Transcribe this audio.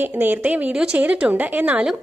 നേരത്തെ വീഡിയോ ചെയ്തിട്ടുണ്ട്, എന്നാലും.